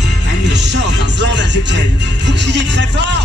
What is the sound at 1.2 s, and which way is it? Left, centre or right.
Music, right.